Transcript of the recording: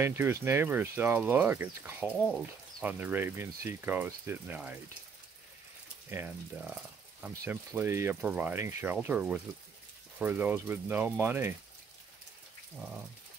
To his neighbors, look, it's cold on the Arabian Sea coast at night. And I'm simply providing shelter for those with no money.